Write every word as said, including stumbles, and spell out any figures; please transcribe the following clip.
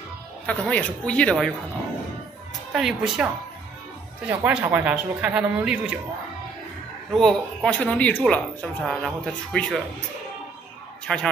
他可能也是故意的吧，有可能，但是又不像。他想观察观察，是不是看他能不能立住脚？如果光秀能立住了，是不是啊？然后他回去强强。